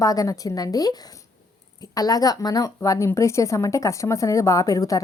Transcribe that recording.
బాగా నచ్చిందండి. అలాగా మనం వారిని ఇంప్రెస్ చేసామంటే కస్టమర్స్ అనేది బాగా పెరుగుతారు.